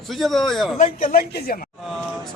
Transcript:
सुजय दादा येणार. लंकेच येणार.